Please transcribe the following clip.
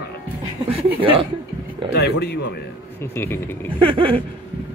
Yeah. Dave, what do you want me to do?